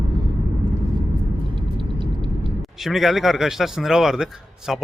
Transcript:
Şimdi geldik arkadaşlar, sınıra vardık. Sabah.